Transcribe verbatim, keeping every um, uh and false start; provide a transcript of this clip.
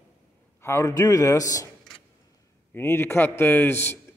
How to do this, you need to cut those.